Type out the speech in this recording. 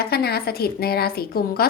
ลัคนาสถิตในราศีกุมก็